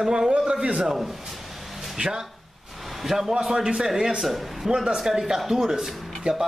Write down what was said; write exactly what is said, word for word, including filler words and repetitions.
Numa outra visão, já, já mostra uma diferença. Uma das caricaturas que aparece.